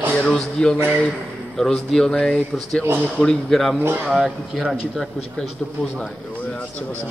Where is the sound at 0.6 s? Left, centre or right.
Centre.